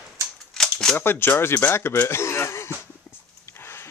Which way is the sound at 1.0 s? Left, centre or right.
Left.